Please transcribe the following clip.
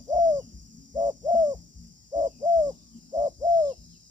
(no speech)